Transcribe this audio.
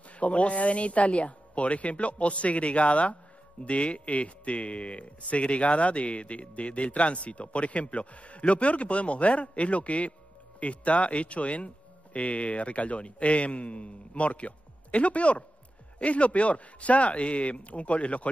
Como la de Avenida Italia. Por ejemplo, o segregada del tránsito. Por ejemplo, lo peor que podemos ver es lo que está hecho en Ricaldoni, en Morquio. Es lo peor, es lo peor. Ya los